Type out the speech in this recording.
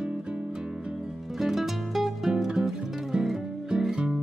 (no speech)